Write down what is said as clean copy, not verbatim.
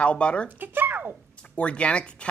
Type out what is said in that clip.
Butter. Cacao. Organic.